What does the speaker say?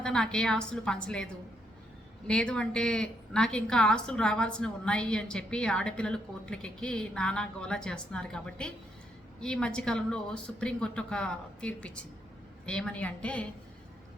నాకే ఆస్తులు పంచలేదు, లేదు అంటే నాకు ఇంకా ఆస్తులు రావాల్సినవి ఉన్నాయి అని చెప్పి ఆడపిల్లలు కోర్టులకెక్కి నానా గోలా చేస్తున్నారు. కాబట్టి ఈ మధ్యకాలంలో సుప్రీంకోర్టు ఒక తీర్పు ఇచ్చింది. ఏమని అంటే,